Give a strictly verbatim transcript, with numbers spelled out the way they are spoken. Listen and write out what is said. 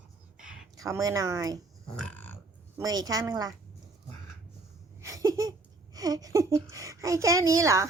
ขอมือหน่อย มืออีกข้างนึงล่ะ ให้แค่นี้เหรอ?